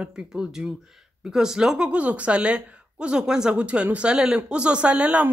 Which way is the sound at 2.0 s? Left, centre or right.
Right.